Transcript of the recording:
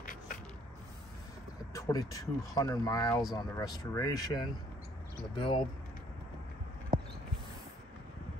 Got 2,200 miles on the restoration, the build.